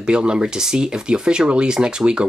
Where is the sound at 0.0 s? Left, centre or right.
Right.